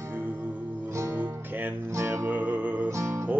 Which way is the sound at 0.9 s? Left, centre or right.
Right.